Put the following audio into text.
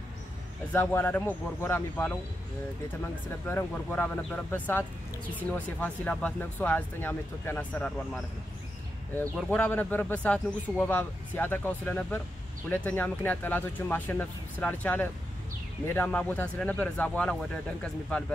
እዛ በኋላ ደግሞ ጎርጎራ የሚባለው ቤተ መንግስት ነበረን። ጎርጎራ በነበረበት ሰዓት ሱስንዮስ የፋሲል አባት ነግሶ 29 ዓመት ኢትዮጵያን አስተዳድሯል ማለት ነው። ጎርጎራ በነበረበት ሰዓት ንጉሱ ወባ ሲያጠቃው ስለነበር፣ ሁለተኛ ምክንያት ጠላቶችን ማሸነፍ ስላልቻለ ሜዳማ ቦታ ስለነበር እዛ በኋላ ወደ ደንቀዝ የሚባል።